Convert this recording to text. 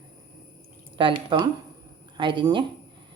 ഒരല്പം അരിഞ്ഞ്.